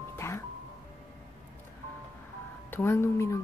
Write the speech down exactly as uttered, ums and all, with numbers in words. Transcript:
동학농민운동.